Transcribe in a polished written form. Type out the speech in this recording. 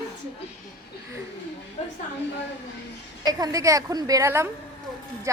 এখান থেকে এখন বেরালাম।